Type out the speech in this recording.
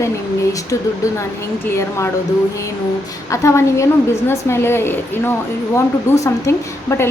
ನಿಮಗೆ ಇಷ್ಟು ದುಡ್ಡು ನಾನು ಹೆಂಗೆ ಕ್ಲಿಯರ್ ಮಾಡೋದು ಏನು, ಅಥವಾ ನೀವೇನೋ ಬಿಸ್ನೆಸ್ ಮೇಲೆ ಏನೋ you want to do something, but.